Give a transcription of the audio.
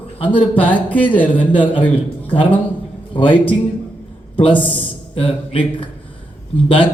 അന്നൊരു പാക്കേജ് ആയിരുന്നു എന്റെ അറിവിൽ. കാരണം writing plus like back.